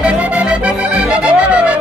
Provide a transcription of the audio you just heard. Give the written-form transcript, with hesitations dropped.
(no speech)